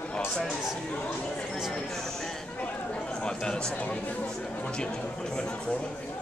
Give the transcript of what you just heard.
Excited to see you this week. Oh, I bet it's fun. Where'd you come in from Florida?